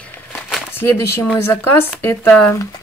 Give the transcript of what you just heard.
Следующий мой заказ — это